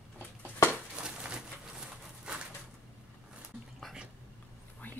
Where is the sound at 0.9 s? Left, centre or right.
Centre.